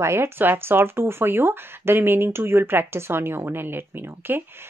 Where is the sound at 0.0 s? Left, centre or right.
Right.